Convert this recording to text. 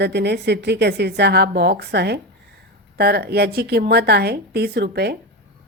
पद्धतीने सिट्रिक ॲसिडचा हा बॉक्स आहे, तर याची किंमत आहे 30 रुपये.